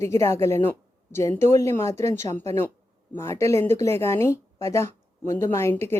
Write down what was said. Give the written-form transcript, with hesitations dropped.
తిరిగి రాగలను. జంతువుల్ని మాత్రం చంపను. మాటలెందుకులే గాని పద, ముందు మా ఇంటికి.